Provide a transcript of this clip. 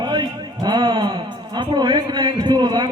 હા, આપણો એક ના એક સુરો.